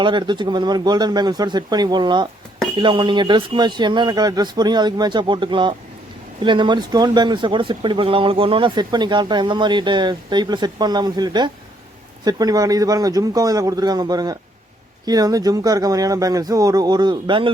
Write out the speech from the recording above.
Colour எடுத்து வச்சுக்கோங்க. இந்த மாதிரி கோல்டன் பேங்கிள்ஸோட செட் பண்ணி போடலாம். இல்லை உங்க நீங்கள் ட்ரெஸ்க்கு மேட்ச் என்னென்ன கலர் ட்ரெஸ் போடுறீங்க அதுக்கு மேட்சாக போட்டுக்கலாம். இல்லை இந்த மாதிரி ஸ்டோன் பேங்கிள்ஸை கூட செட் பண்ணி பார்க்கலாம். உங்களுக்கு ஒன்று ஒன்றா செட் பண்ணி காட்டுறேன் எந்த மாதிரி டைப்பில் செட் பண்ணலாம்னு சொல்லிட்டு செட் பண்ணி பார்க்கணும். இது பாருங்க, ஜும்காவும் இதில் கொடுத்துருக்காங்க பாருங்க. கீழே வந்து ஜும்கா இருக்க மாதிரியான பேங்கிள்ஸ். ஒரு ஒரு பேங்கிள்.